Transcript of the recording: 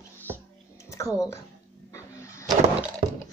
It's cold.